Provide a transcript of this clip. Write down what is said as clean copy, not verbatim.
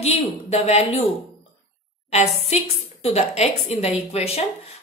Give the value as 6 to the x in the equation.